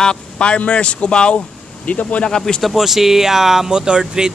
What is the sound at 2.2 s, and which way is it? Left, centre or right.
Speech, centre.